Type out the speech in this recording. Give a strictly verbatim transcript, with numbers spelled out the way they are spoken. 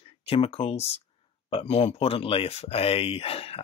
chemicals, but more importantly, if a